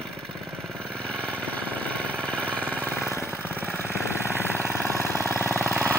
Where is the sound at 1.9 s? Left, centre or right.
Centre.